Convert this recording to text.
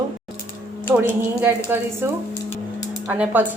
થોડી હિંગ એડ કરીશું અને પછી.